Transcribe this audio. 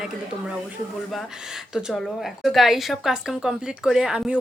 কিন্তু তোমরা অবশ্যই বলবা। তো চলো এখন গাই সব কাজকাম কমপ্লিট করে আমি।